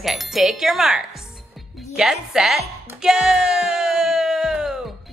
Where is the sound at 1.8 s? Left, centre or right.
Centre.